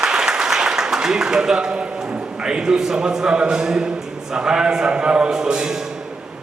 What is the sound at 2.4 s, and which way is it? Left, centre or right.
A man's voice, centre.